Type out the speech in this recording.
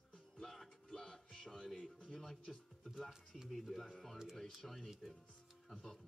Black, black, shiny. You like just the black TV and the black fireplace, shiny things and buttons.